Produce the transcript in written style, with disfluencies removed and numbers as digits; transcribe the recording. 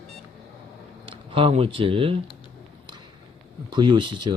화학물질 VOC죠.